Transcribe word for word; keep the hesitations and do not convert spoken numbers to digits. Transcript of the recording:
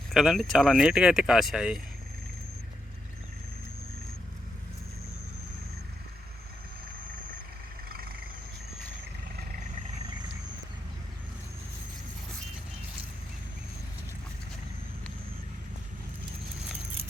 కదండి, చాలా నీట్గా అయితే కాశాయి.